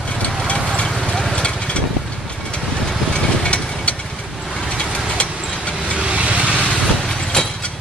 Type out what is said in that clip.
(no speech)